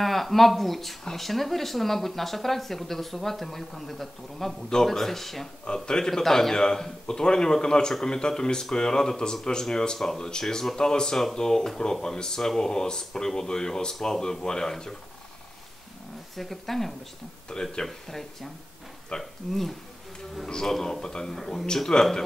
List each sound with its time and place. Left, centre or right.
0.0 s speech: centre
5.9 s speech: centre
16.3 s speech: centre
17.5 s speech: centre
17.8 s speech: centre
19.1 s speech: left
20.4 s speech: centre
21.4 s speech: centre
21.9 s speech: centre